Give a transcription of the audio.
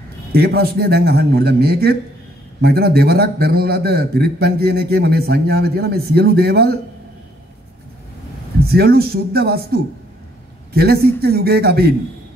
ඒ ප්‍රශ්නය දැන් අහන්න ඕනේ. දැන් මේකෙත් මම හිතනවා දෙවරක් පෙරන ලද පිරිත් පැන් කියන එකේම මේ සංඥාවේ තියෙන මේ සියලු දේවල්, සියලු ශුද්ධ වස්තු කෙලසිච්ච යුගයක අපි ඉන්නේ.